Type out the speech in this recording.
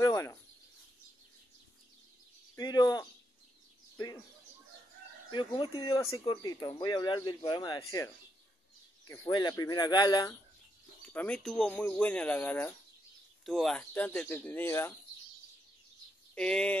Pero bueno, pero como este video va a ser cortito, voy a hablar del programa de ayer, que fue la primera gala, que para mí estuvo muy buena la gala, estuvo bastante entretenida.